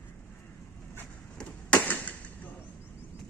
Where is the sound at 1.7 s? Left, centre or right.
Left.